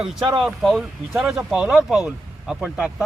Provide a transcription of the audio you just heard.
विचाराच्या पावलावर पाऊल आपण टाकता.